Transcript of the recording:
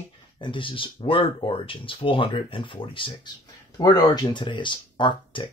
And this is Word Origins 446. The word origin today is Arctic.